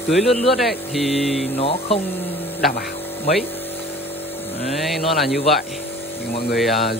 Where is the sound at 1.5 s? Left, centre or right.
Centre.